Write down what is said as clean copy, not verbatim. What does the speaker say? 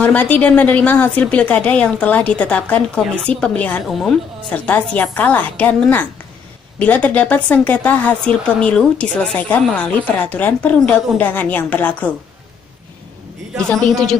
Menghormati dan menerima hasil pilkada yang telah ditetapkan Komisi Pemilihan Umum, serta siap kalah dan menang. Bila terdapat sengketa hasil pemilu, diselesaikan melalui peraturan perundang-undangan yang berlaku. Di samping itu.